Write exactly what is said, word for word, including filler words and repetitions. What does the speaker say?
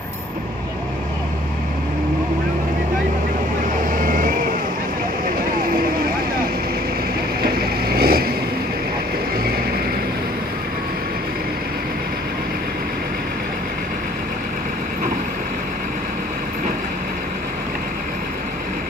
(no speech)